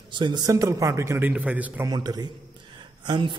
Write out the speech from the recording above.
So in the central part we can identify this promontory, and